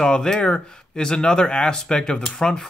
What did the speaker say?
Saw there is another aspect of the front.